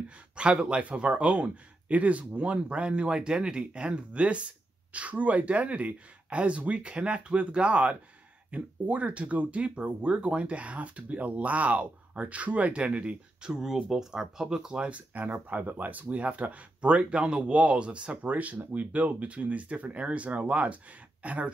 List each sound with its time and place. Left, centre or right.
0.4 s a man's voice: centre
15.0 s a man's voice: right